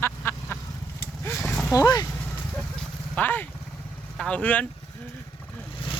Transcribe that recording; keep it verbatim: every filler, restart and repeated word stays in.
โอ้ย ไป ตาวเฮือน